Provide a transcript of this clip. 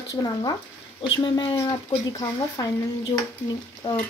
बनाऊंगा, उसमें मैं आपको दिखाऊंगा फाइनल जो।